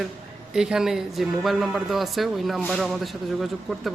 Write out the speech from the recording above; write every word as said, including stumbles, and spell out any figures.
এইখানে যে mobile number দেওয়া আছে, ওই নাম্বারও আমাদের সাথে যোগাযোগ করতে।